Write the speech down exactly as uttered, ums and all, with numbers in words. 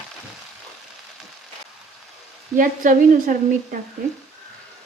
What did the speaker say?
यात चवीनुसार मीठ टाकते.